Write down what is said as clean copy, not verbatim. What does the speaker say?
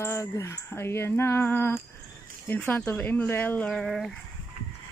Ayan na. In front of M. Leller.